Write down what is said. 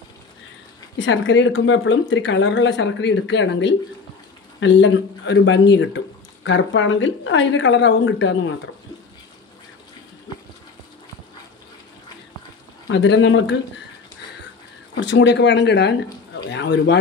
ഈ ശർക്കര എടുക്കുമ്പോൾ എപ്പോഴും ഇത്തിരി കളറുള്ള ശർക്കര എടുക്കുകയാണെങ്കിൽ നല്ല ഒരു ഭംഗി കിട്ടും. കറുപ്പാണെങ്കിൽ അതിന്റെ കളറാവും കിട്ടുക എന്ന് മാത്രം. മധുരം നമ്മൾക്ക് കുറച്ചും കൂടിയൊക്കെ വേണമെങ്കിൽ ഇടാൻ. ഞാൻ ഒരുപാട്.